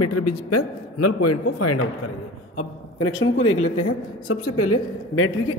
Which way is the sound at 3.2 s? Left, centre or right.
Left.